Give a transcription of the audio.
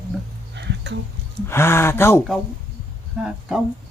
59 59 59